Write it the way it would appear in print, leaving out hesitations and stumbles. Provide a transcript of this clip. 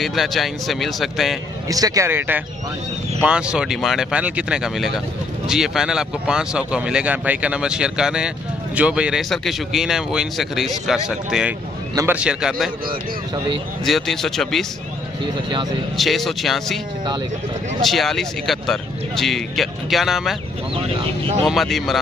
खरीदना चाहें इनसे मिल सकते हैं। इसका क्या रेट है? 500 डिमांड है। फाइनल कितने का मिलेगा? जी ये फाइनल आपको 500 का मिलेगा। भाई का नंबर शेयर कर रहे हैं, जो भाई रेसर के शौकीन हैं वो इनसे खरीद कर सकते हैं। नंबर शेयर कर दें। 0326 686 4671। जी क्या नाम है? मोहम्मद इमरान।